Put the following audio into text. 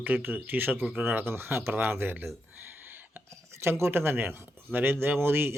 T shirt ഇട്ടിട്ട് നടക്കുന്ന പ്രധാനമന്ത്രിയല്ല ഇത്. ചങ്കൂറ്റം തന്നെയാണ്. നരേന്ദ്രമോദി.